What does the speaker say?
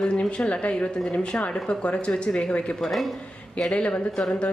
20 நிமிஷம் இல்லாட்டா 25 நிமிஷம் அடுப்பை குறைச்சி வச்சு வேக வைக்க போகிறேன். இடையில வந்து திறந்து.